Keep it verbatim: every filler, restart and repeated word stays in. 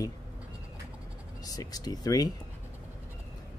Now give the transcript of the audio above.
sixty-three.